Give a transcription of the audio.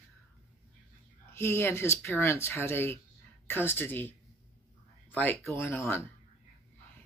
He and his parents had a custody fight going on.